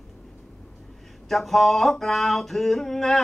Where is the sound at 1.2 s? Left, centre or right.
Centre.